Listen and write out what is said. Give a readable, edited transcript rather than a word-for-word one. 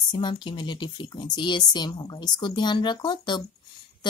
Maximum cumulative frequency ये same होगा, इसको ध्यान रखो तब।